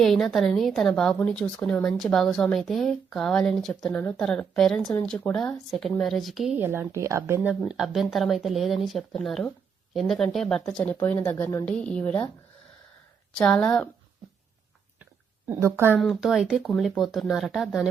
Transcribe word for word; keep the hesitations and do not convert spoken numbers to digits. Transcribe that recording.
అయినా తనని తన బాబుని చూసుకునే మంచి భాగస్వామి అయితే కావాలని చెప్తున్నాను. తన పేరెంట్స్ నుంచి కూడా సెకండ్ మ్యారేజ్కి ఎలాంటి అభ్యంతరం అభ్యంతరం అయితే లేదని చెప్తున్నారు. ఎందుకంటే భర్త చనిపోయిన దగ్గర నుండి ఈవిడ చాలా దుఃఖంతో అయితే కుమిలిపోతున్నారట. దాని.